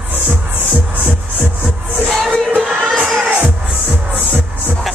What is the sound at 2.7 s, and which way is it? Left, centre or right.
Music, centre.